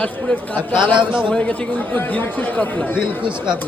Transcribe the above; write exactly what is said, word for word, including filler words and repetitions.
দিনাজপুরের কাতলা কালার হয়ে গেছে কিন্তু দিলখুশ কাতলা। দিলখুশ কাতলা।